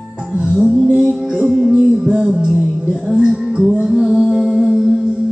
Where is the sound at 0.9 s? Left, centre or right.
Right.